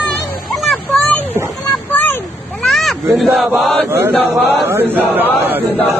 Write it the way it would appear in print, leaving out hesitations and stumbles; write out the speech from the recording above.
जिंदाबाद जिंदाबाद जिंदाबाद जिंदाबाद।